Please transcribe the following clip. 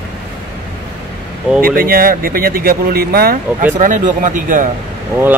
Oh, DP-nya 35, angsurannya 2,3. Oh,